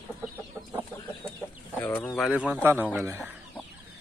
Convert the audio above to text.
Ela não vai levantar não, galera.